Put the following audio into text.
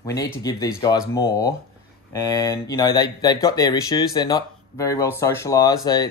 We need to give these guys more. And, you know, they've got their issues. They're not very well socialized.